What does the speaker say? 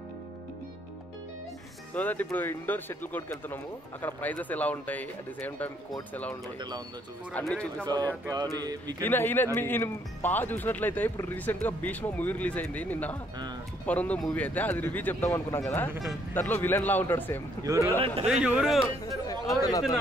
So that ఇప్పుడు indoor shuttle కోర్ట్కి వెళ్తున్నాము. అక్కడ ప్రైజెస్ ఎలా ఉంటాయి, at the same time courts ఎలా ఉంటాయి, ఎలా ఉందో అన్ని చూపిస్తాము. ఈయన బాగా చూసినట్లయితే ఇప్పుడు రీసెంట్ గా భీష్మ మూవీ రిలీజ్ అయింది నిన్న, సూపర్ ఉంది మూవీ అయితే. అది రివ్యూ చెప్దాం అనుకున్నాం కదా, దాంట్లో విలన్ లా ఉంటాడు సేమ్. ఎవరు? ఎవరు?